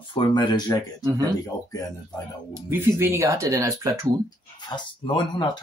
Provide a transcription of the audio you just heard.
Full Metal Jacket hätte ich auch gerne weiter oben. Wie viel weniger hat er denn als Platoon? Fast 900.000.